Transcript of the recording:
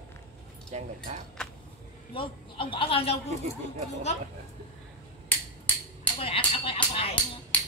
Trang Đồng Tháp. Vô, ông bỏ con vô góc. Ông quay.